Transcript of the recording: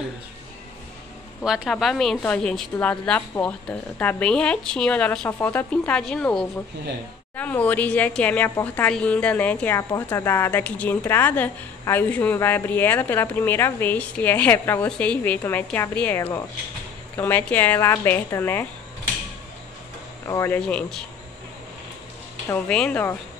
O acabamento, ó, gente, do lado da porta. Tá bem retinho, agora só falta pintar de novo. É. Amores, aqui é a minha porta linda, né? Que é a porta daqui de entrada. Aí o Júnior vai abrir ela pela primeira vez, que é pra vocês verem como é que abre ela, ó. Como é que é ela aberta, né? Olha, gente. Tão vendo, ó?